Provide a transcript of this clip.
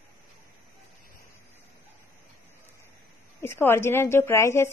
इसका ओरिजिनल जो प्राइस है।